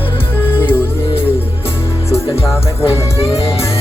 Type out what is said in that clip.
ที่อยู่ที่ ศูนย์การค้าแมคโครแห่งนี้